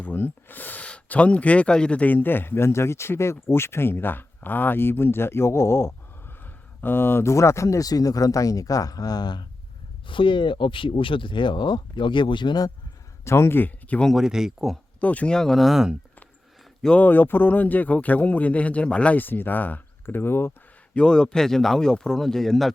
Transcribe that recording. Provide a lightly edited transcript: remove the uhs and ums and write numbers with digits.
전 계획 관리로 돼 있는데 면적이 750평입니다. 아, 이분 요거 누구나 탐낼 수 있는 그런 땅이니까 후회 없이 오셔도 돼요. 여기에 보시면은 전기 기본거리 돼 있고, 또 중요한 거는 요 옆으로는 이제 그 계곡물인데 현재는 말라 있습니다. 그리고 요 옆에 지금 나무 옆으로는 이제 옛날